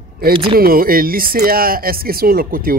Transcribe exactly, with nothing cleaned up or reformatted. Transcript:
Di nou non, lycée a, èske se yon lòt kote?